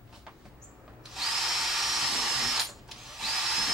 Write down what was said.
(no speech)